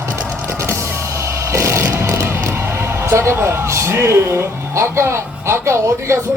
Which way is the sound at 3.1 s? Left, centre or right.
Right.